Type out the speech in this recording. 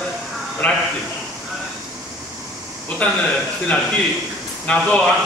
Πράκτης. Όταν στην αρχή να δω αν